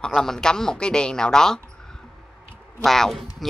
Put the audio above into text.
Hoặc là mình cắm một cái đèn nào đó vào.